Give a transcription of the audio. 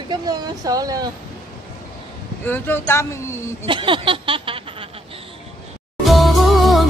咁樣手了。有做大明。